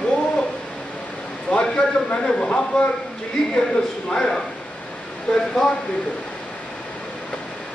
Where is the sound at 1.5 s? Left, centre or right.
Left.